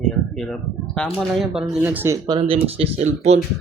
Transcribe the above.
Hirap, hirap. Tama lang yan, parang di magsi-cellphone.